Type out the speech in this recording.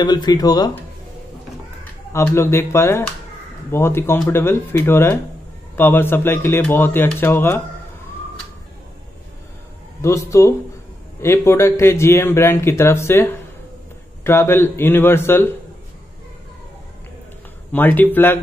Fit होगा। आप लोग देख पा रहे हैं बहुत ही कंफर्टेबल फिट हो रहा है। पावर सप्लाई के लिए बहुत ही अच्छा होगा। दोस्तों ये प्रोडक्ट है GM brand की तरफ से, travel universal multiplug.